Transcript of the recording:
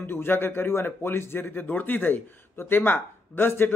ઉજાગર કર્યું અને પોલીસ જે રીતે દોડતી થઈ તો તેમાં 10 જેટલા.